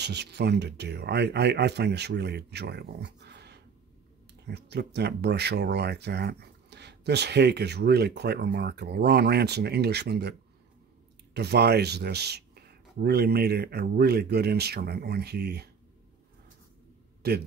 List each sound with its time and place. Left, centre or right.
0.0 s speech: right
11.3 s speech: right
17.2 s speech: right